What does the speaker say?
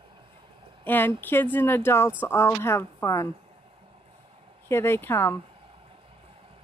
And kids and adults all have fun. Here they come.